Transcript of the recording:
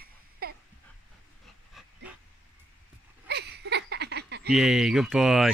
Yeah, good boy.